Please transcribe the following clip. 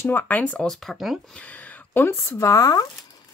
Nur eins auspacken. Und zwar.